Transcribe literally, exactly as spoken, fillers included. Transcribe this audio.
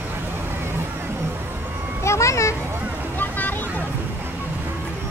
Yang mana? Yang nari itu.